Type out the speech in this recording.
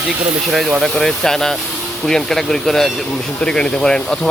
যে কোনো machineries order করে China, Korean category করে মেশিন তৈরি করে নিতে পারেন, অথবা।